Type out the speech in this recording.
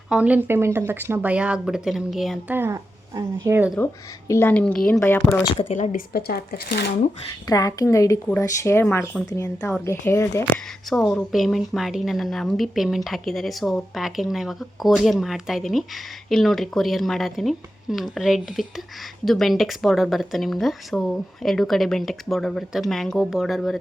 Online payment ಅಂದ ತಕ್ಷಣ ಭಯ ಆಗಿಬಿಡುತ್ತೆ ನಮಗೆ ಅಂತ ಹೇಳಿದ್ರು. ಇಲ್ಲ, ನಿಮ್ಗೆ ಏನು ಭಯ ಪಡೋ ಅವಶ್ಯಕತೆ ಇಲ್ಲ, ಡಿಸ್ಪ್ಯಾಚ್ ಆದ ತಕ್ಷಣ ನಾನು ಟ್ರ್ಯಾಕಿಂಗ್ ID ಕೂಡ ಶೇರ್ ಮಾಡ್ಕೊತೀನಿ ಅಂತ ಅವ್ರಿಗೆ ಹೇಳಿದೆ. ಸೊ ಅವರು ಪೇಮೆಂಟ್ ಮಾಡಿ ನನ್ನ ನಂಬಿ ಪೇಮೆಂಟ್ ಹಾಕಿದ್ದಾರೆ. ಸೊ ಅವ್ರ ಪ್ಯಾಕಿಂಗ್ನ ಇವಾಗ ಕೊರಿಯರ್ ಮಾಡ್ತಾಯಿದ್ದೀನಿ. ಇಲ್ಲಿ ನೋಡಿರಿ, ಕೊರಿಯರ್ ಮಾಡತ್ತೀನಿ. ರೆಡ್ ವಿತ್ ಇದು ಬೆಂಟೆಕ್ಸ್ ಬಾರ್ಡರ್ ಬರುತ್ತೆ ನಿಮ್ಗೆ. ಸೊ ಎರಡು ಕಡೆ ಬೆಂಟೆಕ್ಸ್ ಬಾರ್ಡರ್ ಬರುತ್ತೆ, ಮ್ಯಾಂಗೋ ಬಾರ್ಡರ್ ಬರುತ್ತೆ.